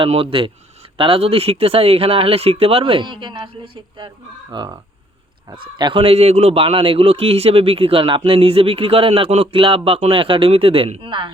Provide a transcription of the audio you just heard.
মধ্যে তারা যদি শিখতে চায় এখানে আসলে শিখতে পারবে? এখানে আসলে শিখতে পারবো। ও, আচ্ছা। এখন এই যে এগুলো বানান, এগুলো কি হিসেবে বিক্রি করেন? আপনি নিজে বিক্রি করেন না কোনো ক্লাব বা কোনো একাডেমিতে দেন? না।